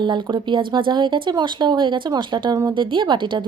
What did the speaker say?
লাল করে পেঁয়াজ ভাজা হয়ে গেছে, মশলাও হয়ে গেছে। মশলাটার মধ্যে দিয়ে বাটিটা।